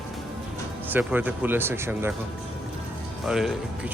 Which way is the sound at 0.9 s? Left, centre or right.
Centre.